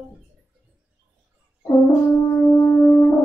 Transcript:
(no speech)